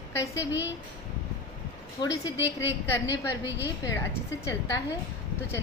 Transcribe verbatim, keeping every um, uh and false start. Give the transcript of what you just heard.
कैसे भी थोड़ी सी देख रेख करने पर भी ये पेड़ अच्छे से चलता है। तो चलिए।